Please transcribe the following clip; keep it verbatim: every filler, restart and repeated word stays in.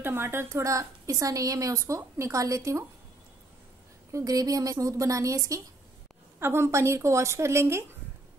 टमाटर थोड़ा पिसा नहीं है, मैं उसको निकाल लेती हूँ क्योंकि ग्रेवी हमें स्मूथ बनानी है इसकी। अब हम पनीर को वॉश कर लेंगे।